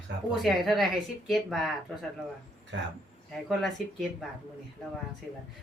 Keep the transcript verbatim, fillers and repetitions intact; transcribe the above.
ครับ ปู่สิให้เท่าใดให้สิบเจ็ดบาทว่าซั่นละว่า ครับ ให้คนละสิบเจ็ดบาทมื้อนี้ระวังสิล่ะ